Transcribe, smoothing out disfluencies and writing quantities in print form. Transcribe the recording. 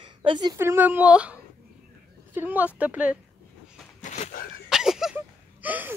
Vas-y, filme-moi. Filme-moi, s'il te plaît.